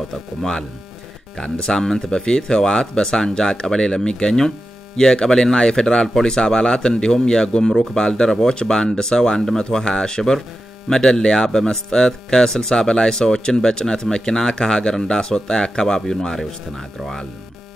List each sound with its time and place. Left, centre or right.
0.4 s speech: left
2.0 s speech: left